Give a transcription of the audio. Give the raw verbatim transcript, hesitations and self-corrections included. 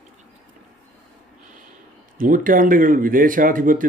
നൂറ്റാണ്ടുകൾ വിദേശാധിപത്യ.